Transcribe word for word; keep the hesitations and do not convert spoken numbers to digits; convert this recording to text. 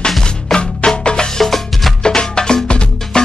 (no speech)